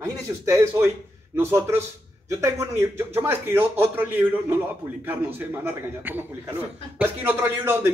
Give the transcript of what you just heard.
Imagínense ustedes hoy, nosotros, yo me voy a escribir otro libro, no lo voy a publicar, no sé, me van a regañar por no publicarlo. Voy a escribir otro libro donde